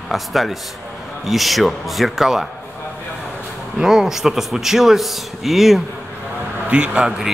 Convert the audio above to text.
Остались еще зеркала. Но что-то случилось, и ты